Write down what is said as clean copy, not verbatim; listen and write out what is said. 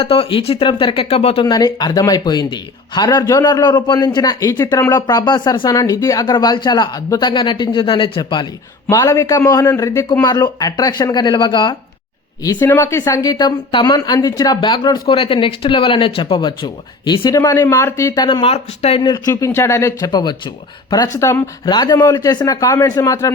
తో ఈ చిత్రం తెరకెక్కబోతుందని అర్థమైపోయింది. హర్రర్ జోనర్ లో రూపొందించిన ఈ చిత్రంలో ప్రభాస్ సరసన నిధి అగర్వాల్ చాలా అద్భుతంగా నటించిందనే చెప్పాలి. మాళవిక మోహనన్, రిద్ధి కుమార్లు అట్రాక్షన్ గా నిలవగా ఈ సినిమాకి సంగీతం తమన్ అందించిన బ్యాక్గ్రౌండ్ స్కోర్ అయితే నెక్స్ట్ లెవెల్ అనే చెప్పవచ్చు. ఈ సినిమాని మారుతి తన మార్క్ స్టైల్ ని చూపించాడనే చెప్పవచ్చు. ప్రస్తుతం రాజమౌళి చేసిన కామెంట్స్ మాత్రం.